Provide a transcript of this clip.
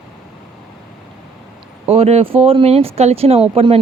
ஒரு 4 மினிட்ஸ் கழித்து நான் ஓப்பன் பண்ணி.